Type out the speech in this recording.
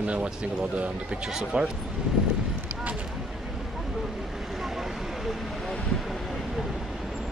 What you think about the picture so far.